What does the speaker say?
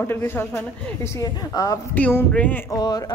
के साथ फन, इसलिए आप ट्यून रहें और।